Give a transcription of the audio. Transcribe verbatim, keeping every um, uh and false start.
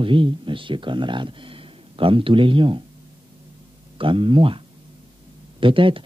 Vie, monsieur Conrad, comme tous les lions, comme moi. Peut-être.